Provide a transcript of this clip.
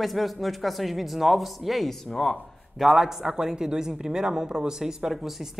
Receber notificações de vídeos novos. E é isso, meu, ó. Galaxy A42 em primeira mão para vocês. Espero que vocês tenham